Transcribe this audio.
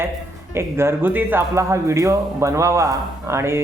एक घरगुतीच आपला हा व्हिडिओ बनवावा आणि.